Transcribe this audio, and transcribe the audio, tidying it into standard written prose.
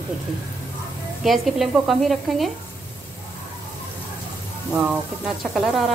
देखिए गैस की फ्लेम को कम ही रखेंगे। वाह, कितना अच्छा कलर आ रहा।